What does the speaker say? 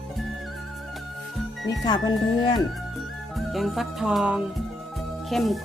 นี่ค่ะเพื่อนๆ แกงฟักทอง เข้ม